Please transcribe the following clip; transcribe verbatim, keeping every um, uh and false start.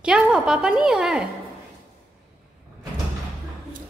क्या हुआ, पापा नहीं आए?